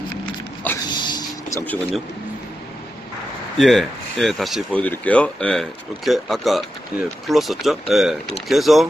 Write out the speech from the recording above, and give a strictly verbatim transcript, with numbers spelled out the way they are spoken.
아, 잠시만요. 예, 예, 다시 보여드릴게요. 예, 이렇게 아까 예, 풀었었죠? 예, 이렇게 해서.